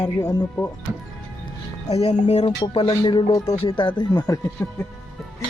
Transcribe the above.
Mario, ano po? Ayan, meron po palang niluluto si Tatay Mario.